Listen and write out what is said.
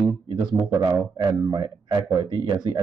It just move around, and my air quality, you can see.